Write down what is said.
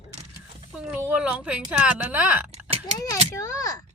เพิ่งรู้ว่าร้องเพลงชาตินะน่ะ แม่ไหนดู